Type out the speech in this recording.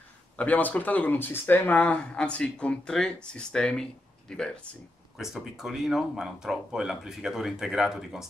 L'abbiamo ascoltato con un sistema, anzi con tre sistemi diversi. Questo piccolino, ma non troppo, è l'amplificatore integrato di